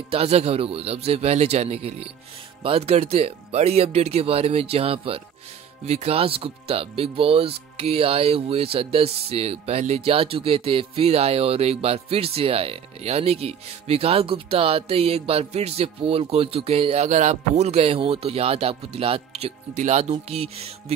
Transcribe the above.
ताज़ा खबरों को सबसे पहले जानने के लिए बात करते हैं बड़ी अपडेट के बारे में, जहां पर विकास गुप्ता बिग बॉस के आए हुए सदस्य पहले जा चुके थे, फिर आए और एक बार फिर से आए। यानी कि विकास गुप्ता आते ही एक बार फिर से पोल खोल चुके हैं। अगर आप भूल गए हो तो याद आपको दिला दूं कि।